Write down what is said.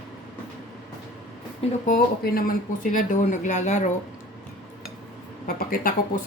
Hello po, okay naman po sila doon naglalaro. Papakita ko po.